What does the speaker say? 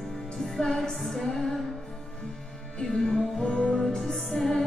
To Flagstaff, even more to San.